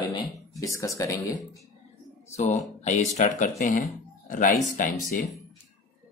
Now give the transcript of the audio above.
में डिस्कस करेंगे। सो आइए स्टार्ट करते हैं राइज टाइम से।